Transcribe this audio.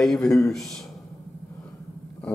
Drivhus.